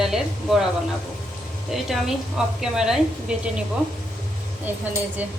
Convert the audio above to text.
ডালের বড়া বানাবো। তো এটা আমি অফ ক্যামেরায় বেটে নিব। এখানে যে।